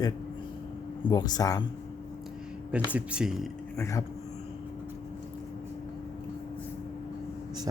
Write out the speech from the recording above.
11 บวก 3 เป็น 14 นะครับ